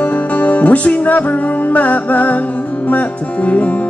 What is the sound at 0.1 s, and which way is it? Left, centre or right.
Music, left.